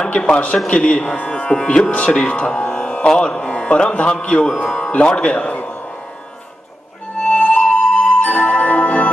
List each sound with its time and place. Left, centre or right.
0.0 s speech: centre
1.5 s speech: centre
1.9 s speech: left
4.6 s music: centre
4.9 s a man's voice: centre
7.2 s music: left